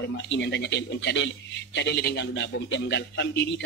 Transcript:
Ma ine daña ɗen ɗon caɗele, caɗele ɗe ganduɗa boom ɗemgal famɗiri.